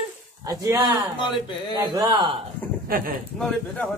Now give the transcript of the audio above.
Noj li pem, noj li pem.